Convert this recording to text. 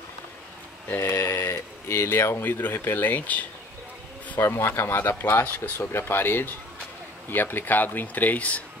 Ele é um hidrorrepelente, forma uma camada plástica sobre a parede e é aplicado em 3